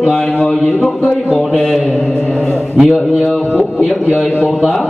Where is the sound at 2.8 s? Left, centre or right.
Centre.